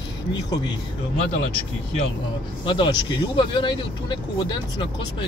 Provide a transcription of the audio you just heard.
Njihovih mladalačkih, jel, mladalačke ljubavi, ona ide u tu neku vodenicu na Kosmaju.